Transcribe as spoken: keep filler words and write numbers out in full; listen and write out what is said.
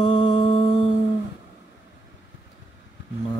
Ma.